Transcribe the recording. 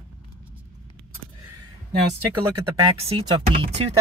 Now let's take a look at the back seat of the